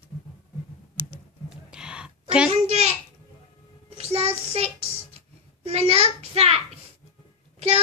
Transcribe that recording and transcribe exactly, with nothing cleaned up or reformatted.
Ten. One hundred plus six minus five. Plus.